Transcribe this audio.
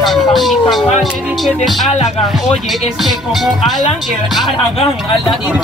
Mi papá te dije de Alagán. Oye, es que como Alan el Aragán, Aldair.